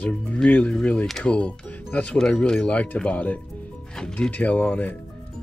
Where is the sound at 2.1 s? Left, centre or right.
Centre.